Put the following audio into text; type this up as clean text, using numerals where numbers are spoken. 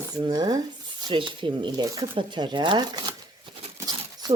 Ağzını streç film ile kapatarak.